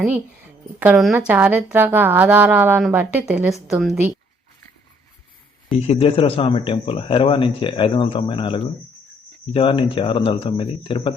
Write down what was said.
అని ఇక్కడున్న చారిత్రక ఆధారాలను బట్టి తెలుస్తుంది. ఈ సిద్ధేశ్వర స్వామి టెంపుల్ హైదరాబాద్ నుంచి 594, విజయవాడ నుంచి 609, తిరుపతి.